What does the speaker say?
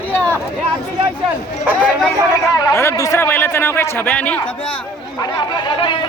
दादा, दुसऱ्या बैलाचं नाव काय? छब्या आणि?